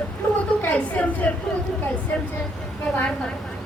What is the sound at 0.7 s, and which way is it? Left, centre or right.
Speech, left.